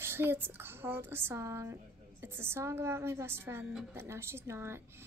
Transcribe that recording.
Actually, it's called a song. It's a song about my best friend, but now she's not.